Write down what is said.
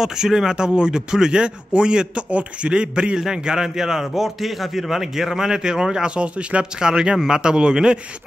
Ot kuchli motoblokni puliga 17 ot kuchli 1 yildan garantiyalari bor Texa firmani Germaniya texnologiya asosida ishlab chiqarilgan motoblogini.